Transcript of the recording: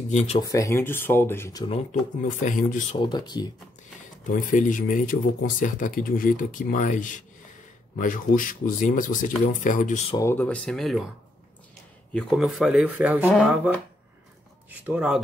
Seguinte, é o ferrinho de solda, gente. Eu não tô com o meu ferrinho de solda aqui. Então, infelizmente, eu vou consertar aqui de um jeito aqui mais rústicozinho, mas se você tiver um ferro de solda, vai ser melhor. E como eu falei, o ferro estava estourado.